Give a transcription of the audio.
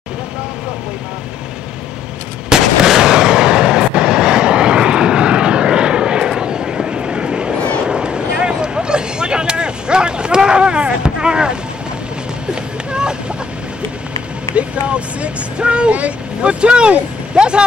Big dog 6, 2 8, for 2. That's how.